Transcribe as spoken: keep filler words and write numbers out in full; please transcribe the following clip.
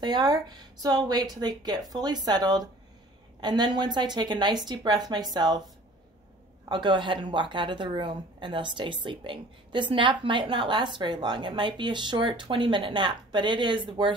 They are. So I'll wait till they get fully settled. And then once I take a nice deep breath myself, I'll go ahead and walk out of the room and they'll stay sleeping. This nap might not last very long. It might be a short twenty minute nap, but it is worth